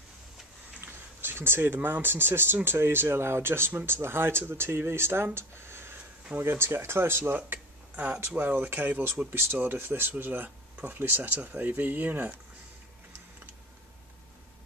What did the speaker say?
As you can see, the mounting system to easily allow adjustment to the height of the TV stand, and we're going to get a close look at where all the cables would be stored if this was a properly set up AV unit.